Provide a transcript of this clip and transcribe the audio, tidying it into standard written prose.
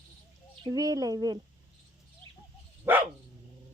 वेल आहे वेल.